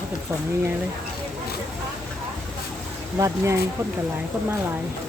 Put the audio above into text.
เป็นของใหญ่ๆเลย วัดใหญ่คนก็หลายคนมาหลาย